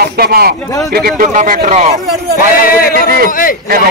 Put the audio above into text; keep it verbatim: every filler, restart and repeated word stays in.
ଅଷ୍ଟମ କ୍ରିକେଟ ଟୁର୍ଣ୍ଣାମେଣ୍ଟର ଫାଇନାଲକୁ ଜିତିଛି ଏବଂ।